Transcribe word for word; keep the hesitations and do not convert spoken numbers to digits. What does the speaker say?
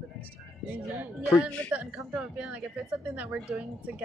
the next time. So. Mm-hmm. Preach. Yeah, and with the uncomfortable feeling, like if it's something that we're doing together.